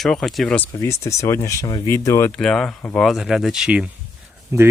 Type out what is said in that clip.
Що хотів розповісти в сьогоднішньому відео для вас, глядачі.